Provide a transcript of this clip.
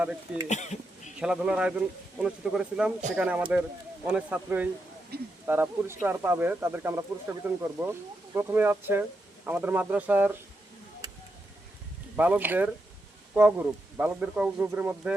একটি খেলাধুলার আয়োজন অনুষ্ঠিত করেছিলাম। সেখানে আমাদের অনেক ছাত্রই তারা পুরস্কার পাবে, তাদেরকে আমরা পুরস্কার বিতরণ করব। প্রথমে আছে আমাদের মাদ্রাসার বালকদের ক গ্রুপ। বালকদের ক গ্রুপের মধ্যে।